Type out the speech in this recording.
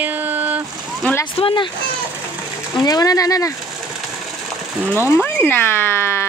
Ang last one na. Ang na. No more na.